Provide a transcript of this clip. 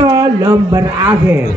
Belum berakhir.